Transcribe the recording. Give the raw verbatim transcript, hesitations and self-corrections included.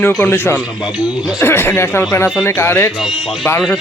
New condition. Babu National Panasonic R X বান্নশো।